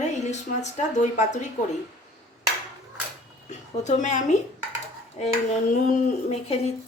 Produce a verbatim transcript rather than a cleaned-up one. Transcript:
ইলিশ মাছটা দই পাতুরি করি। প্রথমে আমি এই নুন মেখে নিচ্ছি।